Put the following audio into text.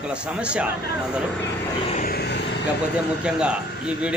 సమస్య మొదలు అయింది. ఇకపోతే ముఖ్యంగా ఈ వీడియో.